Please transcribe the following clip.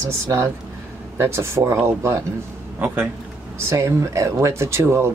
And snug. That's a 4-hole button. Okay. Same with the 2-hole.